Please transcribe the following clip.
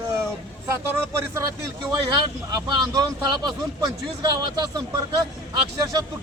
सातारा परिसरातील किंवा ह्या आपण आंदोलन स्थळापासून 25 गावाचा संपर्क अक्षरशः.